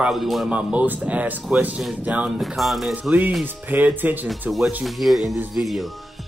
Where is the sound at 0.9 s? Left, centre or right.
Right.